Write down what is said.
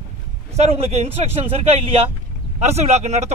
Sir, உங்களுக்கு instructions இருக்கா இல்லையா? அரசு விழாக்கு நடத்த.